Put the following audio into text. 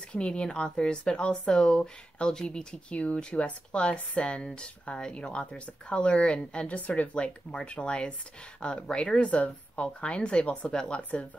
Canadian authors, but also LGBTQ2S plus and, you know, authors of color and just sort of like marginalized writers of all kinds. They've also got lots of